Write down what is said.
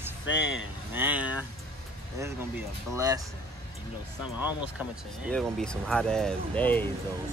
Fan, man. This is gonna be a blessing. You know, summer almost coming to an end. Still gonna be some hot ass days though.